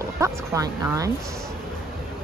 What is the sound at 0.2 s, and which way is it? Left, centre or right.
Speech, centre.